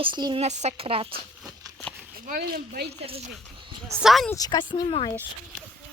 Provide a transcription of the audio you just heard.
Если не секрет. Він боїться робити. Санечка, снимаешь.